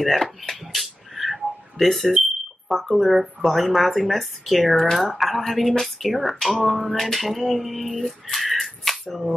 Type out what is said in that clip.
That. This is Focallure Volumizing Mascara. I don't have any mascara on. Hey. So